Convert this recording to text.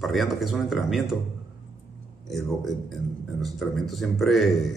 Sparreando, que es un entrenamiento. En los entrenamientos siempre.